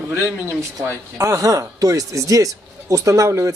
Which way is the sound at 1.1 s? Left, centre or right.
Right.